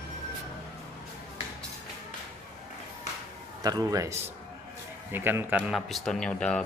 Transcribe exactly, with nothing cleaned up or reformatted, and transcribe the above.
Ntar dulu guys. Ini kan karena pistonnya udah.